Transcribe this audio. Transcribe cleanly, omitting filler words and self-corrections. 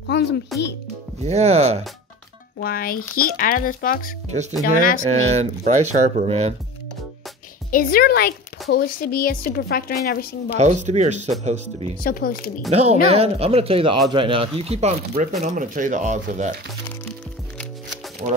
On some heat. Yeah. Why heat out of this box? Don't Just in here. Ask me. And Bryce Harper, man. Is there like supposed to be a superfractor in every single box? Supposed to be or supposed to be? Supposed to be. No, man. I'm going to tell you the odds right now. If you keep on ripping, I'm going to tell you the odds of that. What